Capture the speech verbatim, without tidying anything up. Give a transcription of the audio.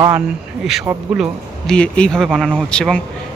পান, এই সবগুলো দিয়ে এইভাবে বানানো হচ্ছে এবং।